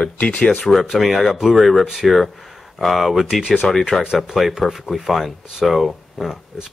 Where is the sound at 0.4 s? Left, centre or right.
Left.